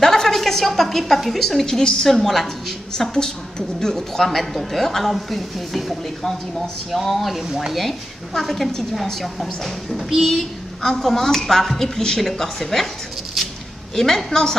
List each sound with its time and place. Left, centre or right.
0.0 s a woman's voice: centre
1.8 s a woman's voice: centre
2.0 s a woman's voice: centre
7.4 s speech: centre
8.3 s a woman's voice: centre
13.9 s a woman's voice: centre